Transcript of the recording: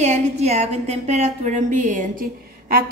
De água em temperatura ambiente.